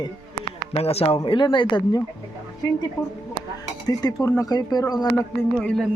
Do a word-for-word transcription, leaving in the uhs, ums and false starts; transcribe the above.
Ng asawa mo. Ilan na edad nyo? twenty-four po. twenty-four na kayo pero ang anak ninyo ilan?